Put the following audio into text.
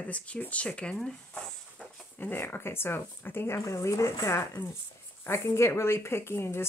This cute chicken in there. Okay, so I think I'm going to leave it at that, and I can get really picky and just